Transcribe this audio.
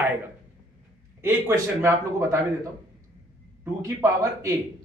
आएगा। एक क्वेश्चन मैं आप लोगों को बता भी देता हूं, 2 की पावर a।